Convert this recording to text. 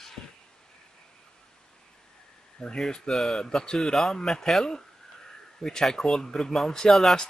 And here's the Datura metel, which I called Brugmansia last